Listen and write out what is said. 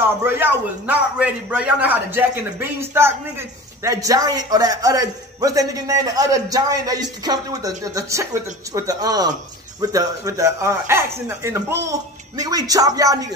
Y'all, bro. Y'all was not ready, bro. Y'all know how the Jack and the Beanstalk, nigga. That giant or that other, what's that nigga name? The other giant that used to come through with the axe in the bull. Nigga, we chop y'all niggas.